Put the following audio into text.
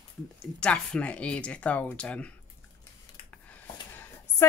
Definite Edith Olden. So